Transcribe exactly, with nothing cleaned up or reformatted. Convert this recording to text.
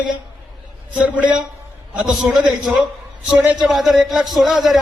घ्या. सर, पुढे या. आता सोनं द्यायचं हो. सोन्याचे बाजार एक लाख सोळा हजार.